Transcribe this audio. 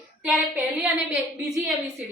ત્યારે પહેલી અને બીજી એબીસીડી.